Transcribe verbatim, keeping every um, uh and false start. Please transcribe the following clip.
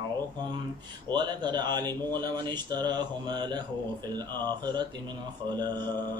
ولقد علموا لمن اشتراه ما له في الآخرة من خلاق.